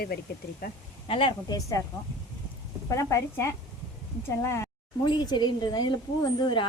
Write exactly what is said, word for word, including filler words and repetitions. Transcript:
பறி கத்திரிக்காய் நல்லாயிருக்கும், டேஸ்ட்டாக இருக்கும். இப்போ தான் பறித்தேன். மிச்சம்லாம் மூலிகை செடின்றது. இதில் பூ வந்து ஒரு.